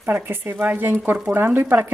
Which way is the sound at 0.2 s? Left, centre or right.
Right.